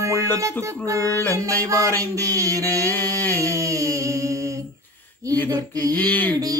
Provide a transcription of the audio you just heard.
உள்ளத்துக்குள் என்னை வரைந்தீரே, இதற்கு ஈடு.